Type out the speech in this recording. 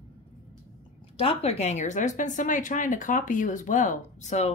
Doppelgangers. There's been somebody trying to copy you as well. So